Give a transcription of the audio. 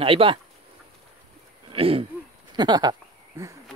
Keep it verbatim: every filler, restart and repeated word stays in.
Ahí va.